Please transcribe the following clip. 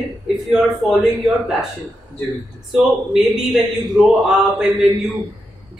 If you are following your passion. Ji. So maybe when you grow up and when you